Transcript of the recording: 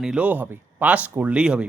নিলেও হবে, পাস করলেই হবে।